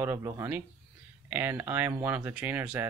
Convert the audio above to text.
Saurabh Lohani, and I am one of the trainers at